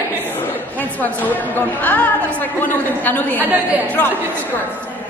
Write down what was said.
Hence why I was going, that was like, oh, I know the end. I know the end. Drop the script.